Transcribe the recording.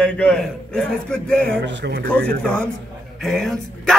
Go ahead. Listen, it's good there. Just close your thumbs, hands.